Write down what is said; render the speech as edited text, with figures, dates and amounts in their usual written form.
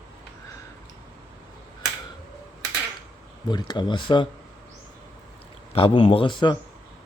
머리 감았어? 밥은 먹었어?